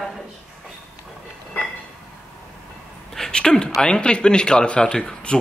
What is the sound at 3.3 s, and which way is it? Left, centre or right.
Speech, centre.